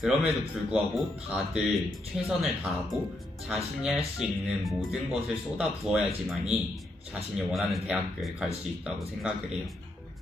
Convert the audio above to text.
그럼에도 불구하고 다들 최선을 다하고 자신이 할 수 있는 모든 것을 쏟아 부어야지만이 자신이 원하는 대학교에 갈 수 있다고 생각을 해요.